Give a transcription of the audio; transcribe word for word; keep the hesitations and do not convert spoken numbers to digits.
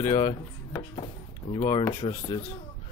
Video and you are interested.